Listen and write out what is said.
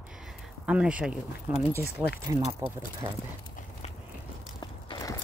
I'm going to show you. Let me just lift him up over the curb.